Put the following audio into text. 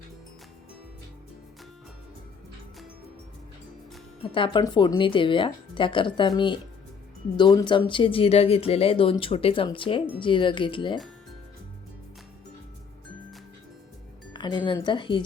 आता आपण फोडणी देऊया. त्याकरता मी 2 चमचे जिरं घेतलेलं आहे, 2 छोटे चमचे जिरं घेतले आहे. आणि नंतर ही